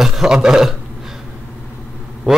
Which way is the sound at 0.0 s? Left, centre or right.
Centre.